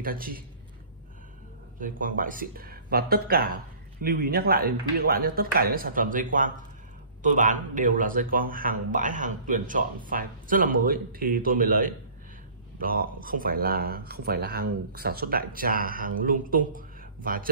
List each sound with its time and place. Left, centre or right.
0.0 s speech: right
1.8 s speech: right